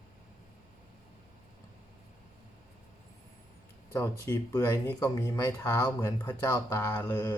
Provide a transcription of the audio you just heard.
เจ้าชีเปลือยนี่ก็มีไม้เท้าเหมือนพระเจ้าตาเล